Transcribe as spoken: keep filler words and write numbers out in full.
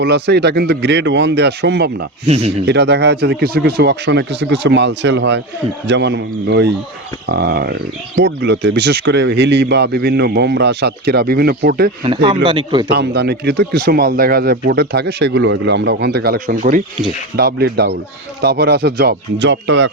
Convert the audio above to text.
আছে, এটা কিন্তু গ্রেড ওয়ান দেওয়া সম্ভব না। এটা দেখা যাচ্ছে যে কিছু কিছু অকশনে কিছু কিছু মাল সেল হয়, যেমন ওই পোর্টগুলোতে, বিশেষ করে হিলি বা বিভিন্ন ভোমরা, সাতক্ষীরা বিভিন্ন পোর্টে মানে এগুলো আমদানিকৃত। আমদানিকৃত কিছু মাল দেখা যায় পোর্টে থাকে, সেগুলো এগুলো আমরা ওখান থেকে কালেকশন করি। জি। ডাবলির ডাউল। তারপরে আছে জব, জবটাও।